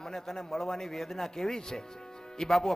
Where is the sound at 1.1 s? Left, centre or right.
Centre.